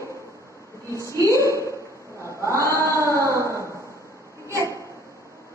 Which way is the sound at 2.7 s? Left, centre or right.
Right.